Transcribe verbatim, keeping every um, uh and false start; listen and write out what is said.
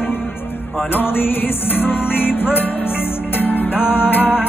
On all these sleepless nights.